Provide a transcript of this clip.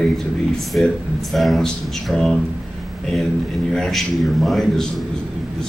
To be fit and fast and strong, and you actually, your mind is